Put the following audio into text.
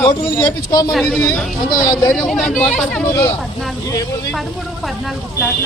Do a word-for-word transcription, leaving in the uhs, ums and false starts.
Court నుంచి చేయించుకోమని ఇది అంత ధైర్యం ఉందని మాట్లాడుతున్నావు కదా. పద్నాలుగు, పదమూడు, పద్నాలుగు ప్లాట్ల.